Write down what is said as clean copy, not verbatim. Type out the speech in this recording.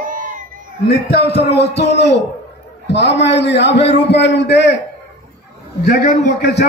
నిత్యావసర వస్తువులు పామాయిల్ 50 రూపాయలుంటే జగన్ ఒక